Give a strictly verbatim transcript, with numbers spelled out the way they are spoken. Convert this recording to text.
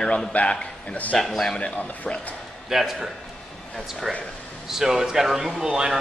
On the back and a satin Yes. laminate on the front. That's correct. That's correct. So it's got a removable liner.